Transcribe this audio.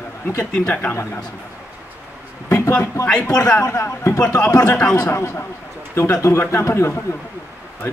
मुख्य तिनवटा कामहरू गर्छौँ। विपद आइपर्दा विपद त अपरझट आउँछ, त्यो एउटा दुर्घटना पनि हो।